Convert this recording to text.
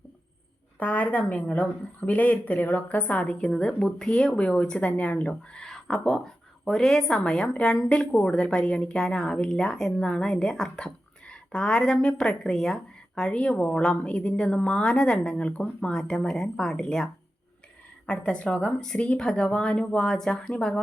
താരതമ്യങ്ങളും വിലയിരുത്തലുകളൊക്കെ സാധിക്കുന്നത് ബുദ്ധിയെ ഉപയോഗിച്ച് തന്നെയാണല്ലോ. അപ്പോൾ ഒരേ സമയം രണ്ടിൽ കൂടുതൽ പരിഗണിക്കാനാവില്ല എന്നാണ് അതിന്റെ അർത്ഥം. താരതമ്യ പ്രക്രിയ കഴിയുവോളം ഇതിന്റെ ഒന്നും മാനദണ്ഡങ്ങൾക്കും മാറ്റം വരാൻ പാടില്ല. അടുത്ത ശ്ലോകം ശ്രീ ഭഗവാനുവാച. ഇനി ഭഗവാൻ.